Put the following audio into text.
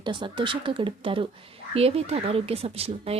సంతోషంగా గడుపుతారు. ఏవైతే అనారోగ్య సమస్యలు ఉన్నాయో